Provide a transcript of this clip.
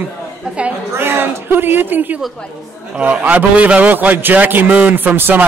Okay. And who do you think you look like? I believe I look like Jackie Moon from Semi.